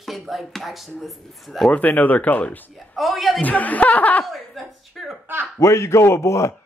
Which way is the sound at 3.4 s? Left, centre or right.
Left.